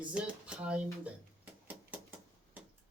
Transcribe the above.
Time then.